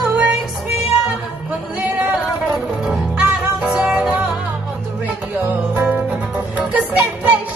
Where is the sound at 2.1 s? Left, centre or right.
Centre.